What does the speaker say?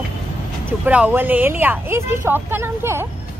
चुप रहो, वो ले लिया। इसकी शॉप का नाम क्या है?